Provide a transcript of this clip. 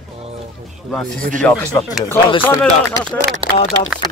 Ulan sizi de bir alkışlattırıyorum. Kardeşlerim. Adamsın.